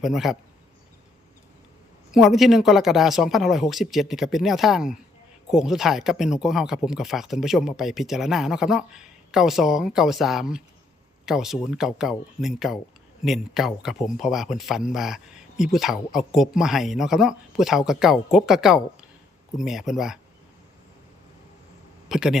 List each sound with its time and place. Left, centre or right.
0.0 s speech: centre
2.1 s speech: centre
22.1 s speech: centre